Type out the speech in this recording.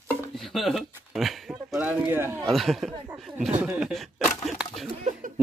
ᱯᱟᱲᱟᱣᱮᱱ ᱜᱮᱭᱟ᱾ ᱟᱫᱚ᱾